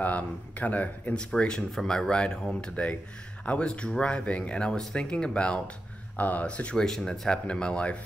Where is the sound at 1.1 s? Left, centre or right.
Centre.